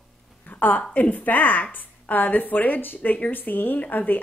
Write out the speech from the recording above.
In fact, the footage that you're seeing of the